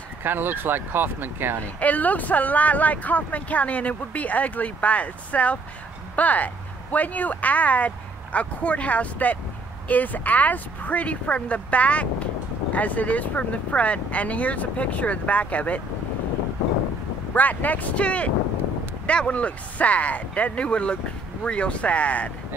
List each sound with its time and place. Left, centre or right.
0.2 s speech: right
1.8 s speech: left
17.3 s speech: left